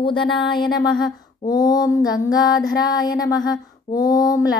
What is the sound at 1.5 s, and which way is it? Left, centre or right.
Speech, centre.